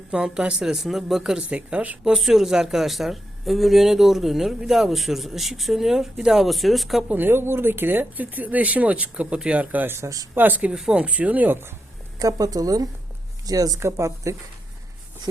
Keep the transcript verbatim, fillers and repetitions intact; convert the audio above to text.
Montaj sırasında bakarız tekrar. Basıyoruz arkadaşlar. Öbür yöne doğru dönüyor. Bir daha basıyoruz. Işık sönüyor. Bir daha basıyoruz. Kapanıyor. Buradaki de titreşimi açıp kapatıyor arkadaşlar. Başka bir fonksiyonu yok. Kapatalım. Cihazı kapattık.